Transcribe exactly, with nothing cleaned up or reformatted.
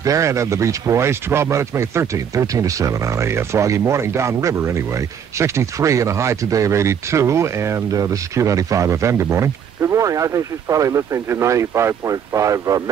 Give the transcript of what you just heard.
There and the Beach Boys, twelve minutes, May thirteen, thirteen to seven on a uh, foggy morning, downriver anyway. sixty-three and a high today of eighty-two, and uh, this is Q ninety-five F M. Good morning. Good morning. I think she's probably listening to ninety-five point five uh,